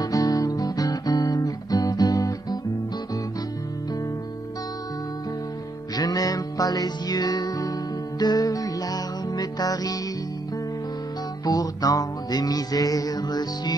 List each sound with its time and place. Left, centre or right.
0.0 s music: left
5.9 s music: left
11.4 s music: left